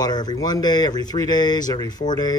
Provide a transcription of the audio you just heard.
Water every 1 day, every 3 days, every 4 days.